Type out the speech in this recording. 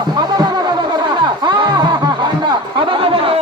అబ్బబ్బబ్బబ్బబ్బ.